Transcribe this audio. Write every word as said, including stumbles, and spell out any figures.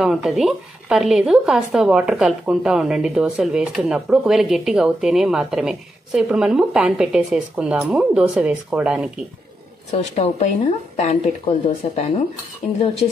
ఉంటుంది. పర్లేదు, కాస్త వాటర్ కలుపుకుంటూ ఉండండి దోశలు వేస్తున్నప్పుడు, ఒకవేళ గట్టిగా అవుతేనే మాత్రమే. సో ఇప్పుడు మనము ప్యాన్ పెట్టేసేసుకుందాము దోశ వేసుకోవడానికి. సో స్టవ్ పైన ప్యాన్ పెట్టుకోవాలి, దోశ ప్యాను. ఇందులో వచ్చేసి